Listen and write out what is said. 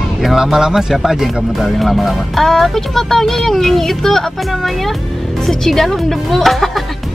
Yang lama-lama siapa aja yang kamu tahu yang lama-lama? Aku cuma taunya yang nyanyi itu apa namanya? Suci Dalam Debu.